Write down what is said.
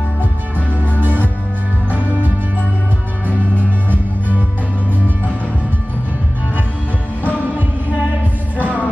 Coming headstrong.